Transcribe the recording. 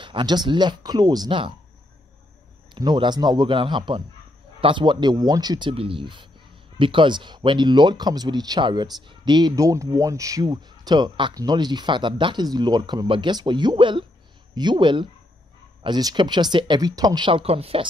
and just left closed now. No, that's not what's going to happen. That's what they want you to believe. Because when the Lord comes with the chariots, they don't want you to acknowledge the fact that that is the Lord coming. But guess what? You will. You will. As the scripture says, every tongue shall confess.